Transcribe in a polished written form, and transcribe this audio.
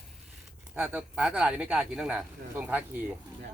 ถ้าปลาตลาดยังไม่กล้ากินตั้งนะต้มขาคี